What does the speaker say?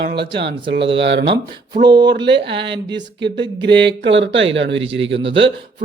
Chance ഉള്ളത് കാരണം ഫ്ലോറിൽ anti skid grey colour ടൈലാണ് വിരിച്ചിരിക്കുന്നത്.